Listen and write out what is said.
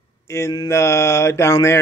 In down there.